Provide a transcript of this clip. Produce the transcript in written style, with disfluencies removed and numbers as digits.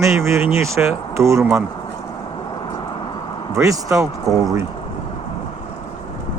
Вірніше, Турман. Виставковий.